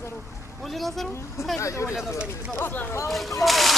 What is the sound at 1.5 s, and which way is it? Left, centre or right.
Speech, left.